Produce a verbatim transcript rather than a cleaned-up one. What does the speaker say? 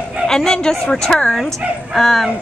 And then just returned. Um,